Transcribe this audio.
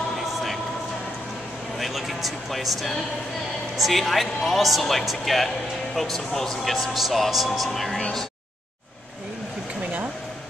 What do you think? Are they looking too placed in? See, I'd also like to poke some holes and get some sauce in some areas. Okay, you keep coming up.